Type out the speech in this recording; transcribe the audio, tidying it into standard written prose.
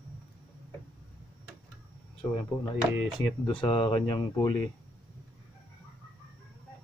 So ayan po, naisingit do sa kanyang pulley.